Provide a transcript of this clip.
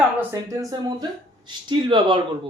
আমরা সেন্টেন্সের মধ্যে স্টিল ব্যবহার করব।